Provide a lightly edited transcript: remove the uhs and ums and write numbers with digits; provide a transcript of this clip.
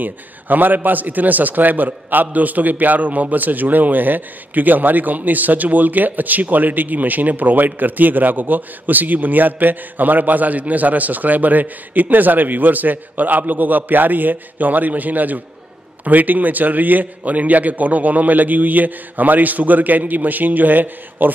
है। हमारे पास इतने सब्सक्राइबर आप दोस्तों के प्यार और मोहब्बत से जुड़े हुए हैं, क्योंकि हमारी कंपनी सच बोल के अच्छी क्वालिटी की मशीनें प्रोवाइड करती है ग्राहकों को। उसी की बुनियाद पे हमारे पास आज इतने सारे सब्सक्राइबर है, इतने सारे व्यूवर्स है और आप लोगों का प्यार ही है जो हमारी मशीन आज वेटिंग में चल रही है और इंडिया के कोनों कोनों में लगी हुई है। हमारी शुगर कैन की मशीन जो है और।